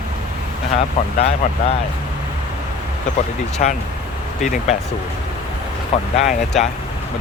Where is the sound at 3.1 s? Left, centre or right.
Left.